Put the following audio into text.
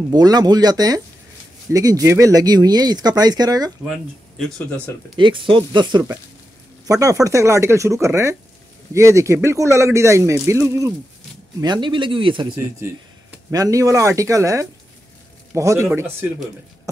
बोलना भूल जाते हैं, लेकिन जेबें लगी हुई हैं। इसका प्राइस क्या रहेगा? 110 रुपये। 110 रुपये। फटाफट से अगला आर्टिकल शुरू कर रहे हैं। ये देखिए बिल्कुल अलग डिजाइन में, बिल्कुल म्यानी भी लगी हुई है सर इसमें। जी। म्यानी वाला आर्टिकल है, बहुत ही बड़ी। 80 रुपये में।